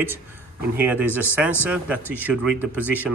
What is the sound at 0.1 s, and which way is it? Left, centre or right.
A man's voice, centre.